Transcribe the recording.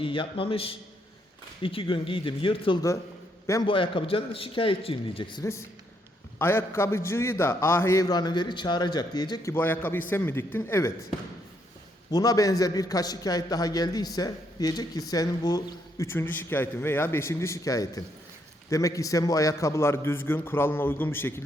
İyi yapmamış. 2 gün giydim, yırtıldı. Ben bu ayakkabıcıdan şikayetçiyim diyeceksiniz. Ayakkabıcıyı da AH evrağını verir çağıracak. Diyecek ki bu ayakkabıyı sen mi diktin? Evet. Buna benzer birkaç şikayet daha geldiyse diyecek ki senin bu üçüncü şikayetin veya beşinci şikayetin. Demek ki sen bu ayakkabıları düzgün, kuralına uygun bir şekilde